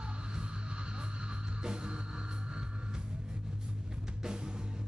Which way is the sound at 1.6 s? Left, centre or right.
Right.